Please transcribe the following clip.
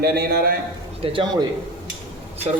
येणार आहे. त्याच्यामुळे सर्व.